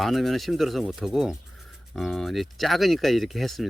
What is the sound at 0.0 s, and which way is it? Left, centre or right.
Speech, centre.